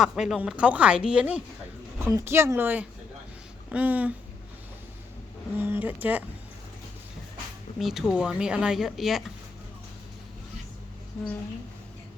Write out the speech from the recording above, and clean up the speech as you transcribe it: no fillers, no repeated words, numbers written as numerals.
ผักไม่ลงมันเขาขายดีอะนี่ ของเกลี้ยงเลย เยอะแยะ มีถั่วมีอะไรเยอะแยะ